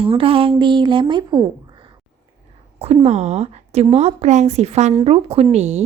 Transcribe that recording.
งแรงดีและไม่ผุ คุณหมอจึงมอบแปรงสีฟันรูปคุณหมี